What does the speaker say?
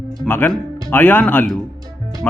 മകൻ അയാൻ അല്ലു.